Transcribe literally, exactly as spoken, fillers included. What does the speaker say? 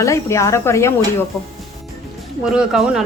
இப்படி அரைக்குறையாக மூடி வைப்போம். முருங்கைக்காவும் நல்லா.